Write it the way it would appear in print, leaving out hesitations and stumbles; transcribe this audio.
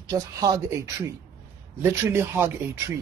Just hug a tree. Literally hug a tree.